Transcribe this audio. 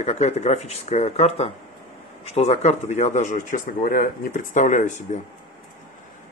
Какая-то графическая карта. Что за карта, я даже, честно говоря, не представляю себе.